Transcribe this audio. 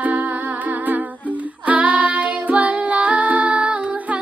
Ay walang